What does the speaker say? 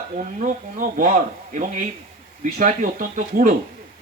অন্য কোনো বর, এবং এই বিষয়টি অত্যন্ত গূঢ়।